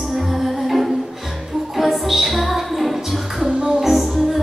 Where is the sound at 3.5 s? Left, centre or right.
Right.